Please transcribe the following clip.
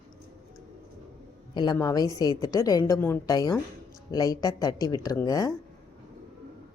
எல்லா மாவையும் சேர்த்துட்டு 2-3 டைம் லைட்டாக தட்டி விட்டுருங்க.